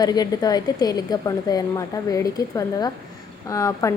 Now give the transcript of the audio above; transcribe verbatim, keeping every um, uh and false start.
వరిగడ్డితో అయితే తేలిగ్గా పండుతాయి అన్నమాట. వేడికి తొందరగా పండి.